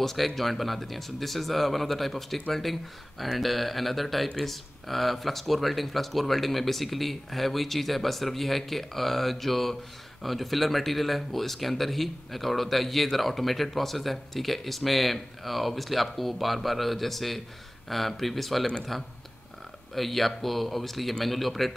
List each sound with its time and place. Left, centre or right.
0.0 s speech: centre